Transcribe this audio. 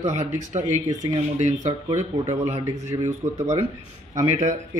Hard ডিস্কটা এই কেসিংয়ের মধ্যে insert করে portable hard disk হিসেবে ইউজ করতে পারেন। আমি এটা